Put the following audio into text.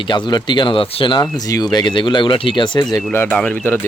গাছগুলো টিকানো যাচ্ছে না। জিও ব্যাগে যেগুলো এগুলো ঠিক আছে, যেগুলো ডামের ভিতরে।